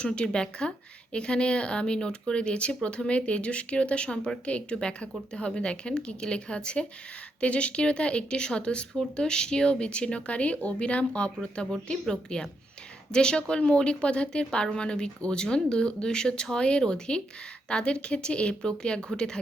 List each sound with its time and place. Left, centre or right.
0.0 s a woman's voice: centre